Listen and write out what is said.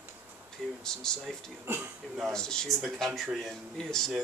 Appearance and safety. I mean, No, it's the country and yes. Yeah,